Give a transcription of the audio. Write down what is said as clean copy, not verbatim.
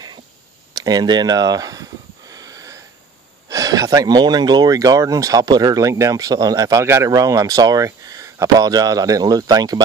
And then I think Morning Glory Gardens. I'll put her link down. If I got it wrong, I'm sorry. I apologize. I didn't think about